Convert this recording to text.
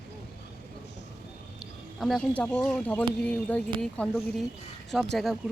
আমরা এখন যাব ধবলগিরি, উদয়গিরি, খণ্ডগিরি সব জায়গা ঘুরবো।